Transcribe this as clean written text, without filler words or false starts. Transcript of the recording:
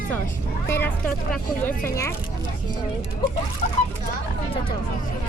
Coś. Teraz to odpakuję, co nie? Co to?